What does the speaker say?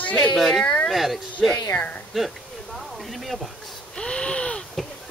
Look, buddy. Maddox, look. Share. Look. Look at the mailbox.